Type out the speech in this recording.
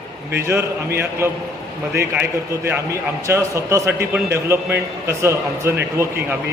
Major आम्ही ह्या क्लबमध्ये काय करतो ते आम्ही आमच्या स्वतःसाठी पण डेव्हलपमेंट कसं, आमचं नेटवर्किंग आम्ही.